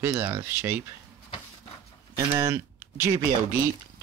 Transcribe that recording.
Bit out of shape. And then JBL Geek.